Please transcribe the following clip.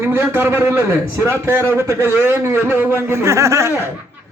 ನಿಮ್ದೇನ್ ಕಾರ್ಬಾರ್ ಇಲ್ಲ ಅಲ್ಲಿ. ಶಿರಾ ತಯಾರಾಗುತ್ತಕ್ಕ ಏನು ಎಲ್ಲಿ ಹೋಗಂಗಿಲ್ಲ.